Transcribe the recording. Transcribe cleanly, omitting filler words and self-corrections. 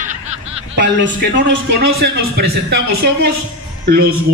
Para los que no nos conocen, nos presentamos, somos los.